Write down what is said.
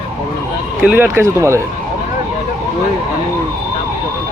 কেলিগা আটকাইছে তোমারে? ওই আমি।